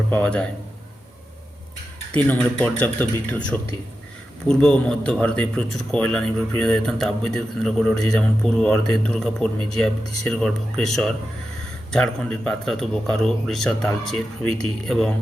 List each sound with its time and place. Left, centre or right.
0.1 s speech: centre
2.1 s speech: centre